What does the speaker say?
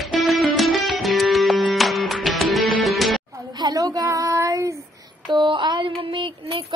Hello guys, तो आज mummy ने।